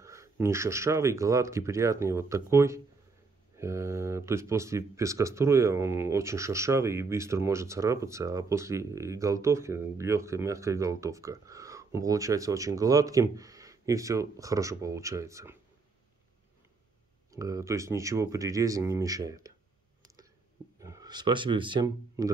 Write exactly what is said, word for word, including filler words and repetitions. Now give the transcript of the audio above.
Не шершавый, гладкий, приятный, вот такой. То есть после пескоструя он очень шершавый и быстро может царапаться, а после галтовки, легкая, мягкая галтовка, он получается очень гладким и все хорошо получается. То есть ничего при резе не мешает. Спасибо всем. До